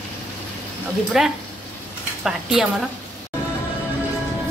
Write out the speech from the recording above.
ଅଭି ପୁରା ପାର୍ଟି ଆମର।